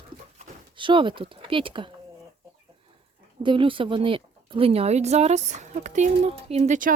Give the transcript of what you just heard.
Що ви тут, Петька? Дивлюся, вони линяють зараз активно. Індича.